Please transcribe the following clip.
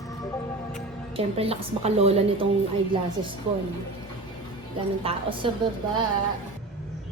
Siyempre, lakas makalola nitong eyeglasses ko, no? Ganun tao sa baba.